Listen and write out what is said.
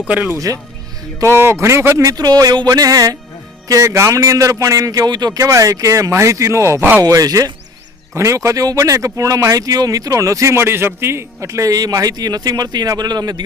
કરેલું છે. તો ઘણી વખત મિત્રો એવું બને છે કે ગામની અંદર પણ એમ કેવું તો કહેવાય કે માહિતીનો અભાવ હોય છે. ઘણી વખત એવું બને કે પૂર્ણ માહિતીઓ મિત્રો નથી મળી શકતી, એટલે એ માહિતી નથી મળતી એના બદલે અમે.